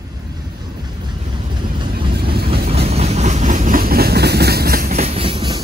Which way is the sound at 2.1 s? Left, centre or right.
Right.